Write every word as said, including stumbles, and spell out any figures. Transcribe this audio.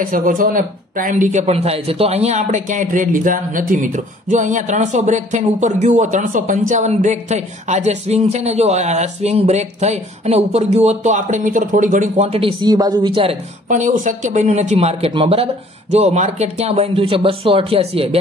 શકો છો અને ટાઈમ ડીકે પણ થાય છે. તો અહીંયા આપણે ક્યાંય ટ્રેડ લીધા નથી મિત્રો. જો અહીંયા ત્રણસો બ્રેક થઈને ઉપર ગયું હોત, ત્રણસો પંચાવન બ્રેક થઈ, આ જે સ્વિંગ છે ને, જો આ સ્વિંગ બ્રેક થઈ અને ઉપર ગયું હોત તો આપણે મિત્રો થોડી ઘણી ક્વોન્ટિટી સી બાજુ વિચારે, પણ એવું શક્ય બન્યું નથી માર્કેટમાં, બરાબર. જો માર્કેટ ક્યાં બંધ થયું છે? બસો અઠ્યાસી.